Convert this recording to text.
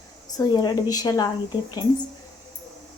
So 2 whistle ಆಗಿದೆ friends.